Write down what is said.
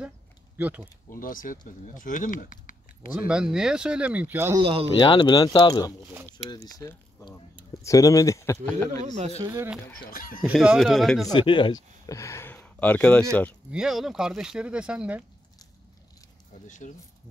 Göt ol. Bunu daha seyretmedim ya. Söyledin mi? Oğlum ben niye söylemeyeyim ki, Allah Allah. Yani Bülent abi. Tamam o zaman. Söylediyse tamam yani. Söylemedi. Söylerim oğlum, ben söylerim. Yavşak. Hala bende zaten. Arkadaşlar. Niye oğlum, kardeşleri de senden. Kardeşlerim.